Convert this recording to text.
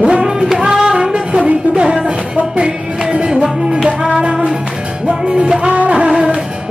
Wonderland is coming together. Oh baby, Wonderland, Wonderland.